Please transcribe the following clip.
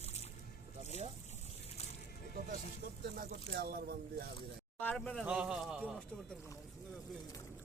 এই কথা শেষ করতে না করতে আল্লাহর বান্দি হাজির। পারবে না, কেউ নষ্ট করতে পারবে না। সুন্দর করে।